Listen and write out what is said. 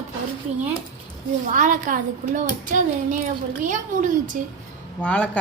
பொரிப்பீங்க. இது வாழைக்காய் அதுக்குள்ளே வச்சு அது எண்ணெயில் பொரிப்பீங்க, முடிஞ்சிச்சு. வாழைக்காய்.